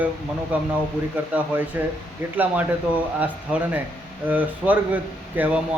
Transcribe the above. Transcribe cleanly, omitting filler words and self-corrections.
મનોકામનાઓ પૂરી કરતા હોય છે. એટલા માટે તો આ સ્થળને સ્વર્ગ કહેવામાં.